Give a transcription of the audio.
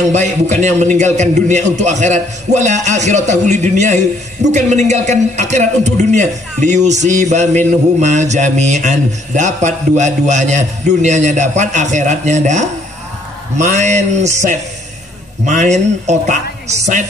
Baik bukan yang meninggalkan dunia untuk akhirat, wala akhiratahu lidunyahu, bukan meninggalkan akhirat untuk dunia. Liyusiba minhuma jami'an, dapat dua-duanya, dunianya dapat, akhiratnya dah. Mindset, main otak, set.